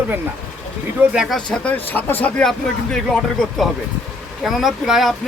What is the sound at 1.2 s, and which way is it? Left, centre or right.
Speech, centre.